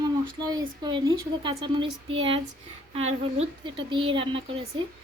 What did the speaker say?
মশলাও ইউজ করিনি, শুধু কাঁচামরিচ, পেঁয়াজ আর হলুদ এটা দিয়ে রান্না করেছি।